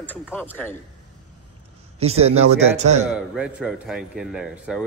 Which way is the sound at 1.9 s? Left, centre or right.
Centre.